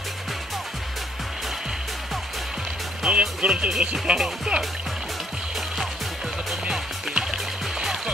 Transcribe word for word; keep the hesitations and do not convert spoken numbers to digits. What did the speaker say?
No nie, w gruncie rzeczy karą, tak. Tylko zapomniałem.